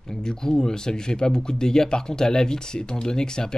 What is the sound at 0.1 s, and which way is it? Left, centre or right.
Speech, centre.